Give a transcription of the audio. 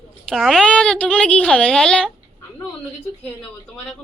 তো আমার মতো তোমরা কি খাবে তাহলে? আমরা অন্য কিছু খেয়ে নেবো, তোমার এখন।